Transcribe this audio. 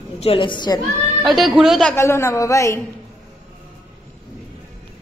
চলে এসছে, হয়তো ঘুরেও তাকালো না বাবাই।